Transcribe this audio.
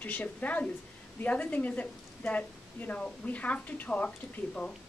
To shift values. The other thing is that, you know, we have to talk to people.